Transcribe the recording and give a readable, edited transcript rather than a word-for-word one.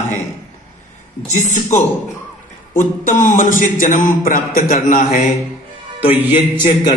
है, जिसको उत्तम मनुष्य जन्म प्राप्त करना है तो यज्ञ।